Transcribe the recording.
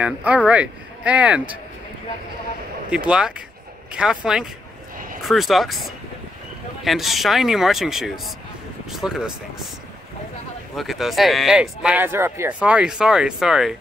And all right, and the black calf length crew socks and shiny marching shoes. Just look at those things. Look at those things. Hey, my eyes are up here. Sorry, sorry, sorry.